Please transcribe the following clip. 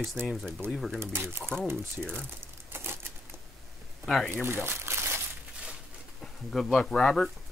Nice names, I believe, are going to be your chromes here. All right, here we go. Good luck, Robert.